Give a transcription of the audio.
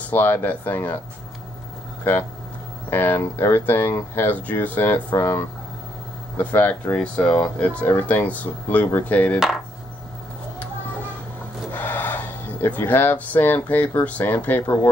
Slide that thing up. Okay, and everything has juice in it from the factory, so everything's lubricated. If you have sandpaper, sandpaper works.